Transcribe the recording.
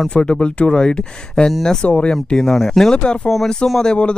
Comfortable to ride NS or MT എന്നാണ്. നിങ്ങൾ പെർഫോമൻസും അതേപോലെ.